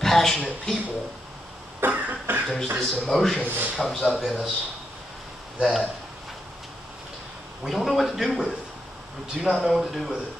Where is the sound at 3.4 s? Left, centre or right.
Right.